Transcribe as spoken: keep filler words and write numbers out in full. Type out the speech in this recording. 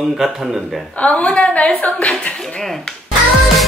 같았는데. 아무나 날성 같았는데.